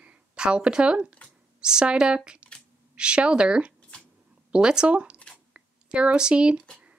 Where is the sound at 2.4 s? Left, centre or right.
Right.